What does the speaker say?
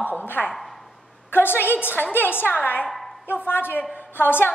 澎湃。可是，一沉淀下来，又发觉好像。